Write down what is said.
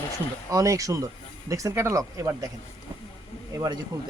অনেক সুন্দর, অনেক সুন্দর। দেখছেন ক্যাটালগ? এবার দেখেন, এবারে যে খুলতে।